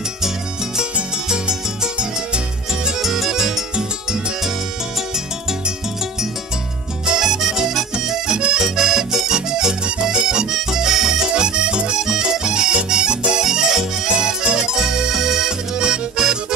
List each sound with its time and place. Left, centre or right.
1.5 s music: centre
7.2 s music: centre
15.8 s accordion: centre